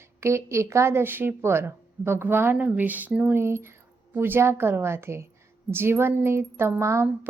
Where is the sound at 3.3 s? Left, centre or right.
Right.